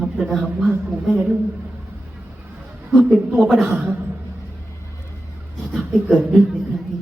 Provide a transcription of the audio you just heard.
ประนามว่ากูแม่ลูก ว่าเป็นตัวปัญหา ที่ทำให้เกิดเรื่องในครั้งนี้